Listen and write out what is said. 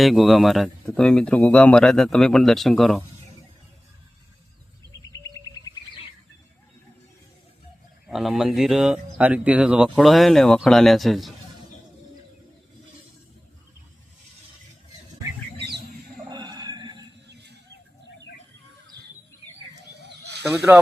ગોગા મહારાજ. તો તમે મિત્રો ગોગા મહારાજના તમે પણ દર્શન કરો. અને મંદિર આ રીતે છે, વખડો છે ને વખડા લે છે. તો મિત્રો.